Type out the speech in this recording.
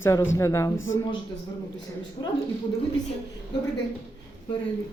Це розглядалося. Ви можете звернутися в міську раду і подивитися. Добрий день. Перелік.